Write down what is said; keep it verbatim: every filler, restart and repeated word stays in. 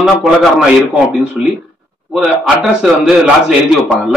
தான் கொலைகாரனா இருக்கும் அப்படின்னு சொல்லி ஒரு அட்ரஸ் வந்து லாட்ஜ்ல எழுதி வைப்பாங்கல்ல.